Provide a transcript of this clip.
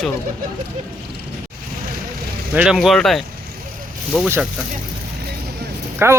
रुपये. Medium gold आहे, बघू शकता. काय?